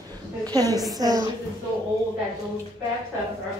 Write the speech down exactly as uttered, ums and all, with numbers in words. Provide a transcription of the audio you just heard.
Okay, so This is so old that those bathtubs are.